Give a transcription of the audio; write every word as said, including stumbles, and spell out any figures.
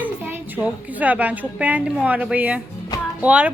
Çok güzel. Ben çok beğendim o arabayı. O araba.